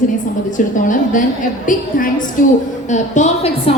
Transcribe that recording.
സംബന്ധിച്ചിടത്തോളം. Then a big thanks to Perfect Sound.